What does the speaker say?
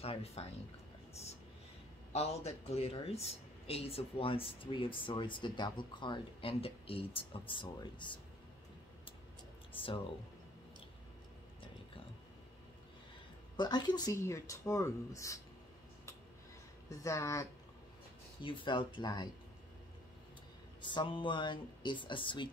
Clarifying cards. All That Glitters, Ace of Wands, Three of Swords, the Devil card, and the Eight of Swords. So, there you go. Well, I can see here, Taurus, that you felt like someone is a sweet